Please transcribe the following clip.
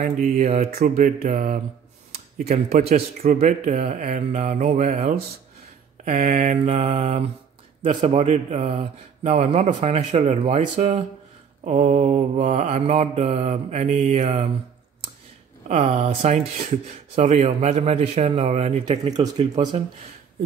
The Trubit, you can purchase Trubit and nowhere else. And that's about it. Now, I'm not a financial advisor, or I'm not any scientist, sorry, or mathematician or any technical skill person.